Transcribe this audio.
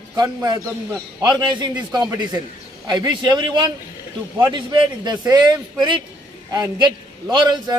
Organizing this competition. I wish everyone to participate in the same spirit and get laurels.